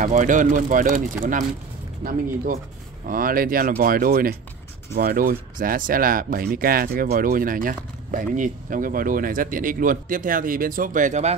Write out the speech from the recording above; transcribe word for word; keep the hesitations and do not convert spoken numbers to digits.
Vòi đơn luôn, vòi đơn thì chỉ có năm năm mươi nghìn thôi. Đó, lên cho em là vòi đôi này. Vòi đôi giá sẽ là bảy mươi k cho cái vòi đôi như này nhá. bảy mươi nghìn trong cái vòi đôi này rất tiện ích luôn. Tiếp theo thì bên shop về cho bác.